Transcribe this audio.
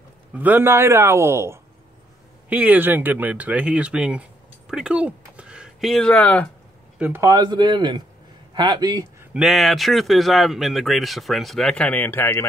The Night Owl. He is in good mood today. He is being pretty cool. He has been positive and happy. Nah, truth is I haven't been the greatest of friends today. I kind of antagonized.